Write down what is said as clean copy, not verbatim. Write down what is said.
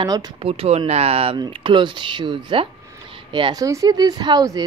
Cannot put on closed shoes. Yeah, so you see these houses.